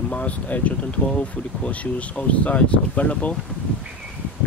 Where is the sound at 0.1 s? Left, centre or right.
Left.